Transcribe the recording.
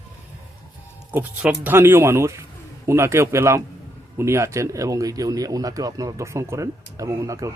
খুব শ্রদ্ধানীয় মানুষ, উনাকেও পেলাম, উনি আছেন এবং এই যে উনাকেও আপনারা দর্শন করেন এবং উনাকেও।